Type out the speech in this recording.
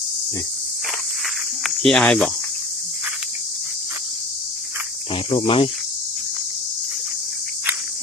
นี่ ขี้อายบ่ ถ่ายรูปไหม?